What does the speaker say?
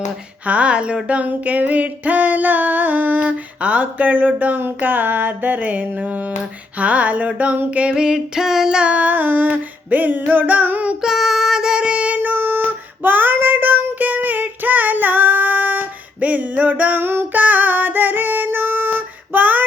ಹಾಲು ಡೊಂಕೆ ವಿಠಲ, ಆಕಳು ಡೊಂಕಾದರೇನು ಹಾಲು ಡೊಂಕೆ ವಿಠಲ, ಬಿಲ್ಲು ಡೊಂಕಾದರೇನು ಬಾಣ ಡೊಂಕೆ ವಿಠಲ, ಬಿಲ್ಲು ಡೊಂಕಾದರೇನು ಬಾಣ.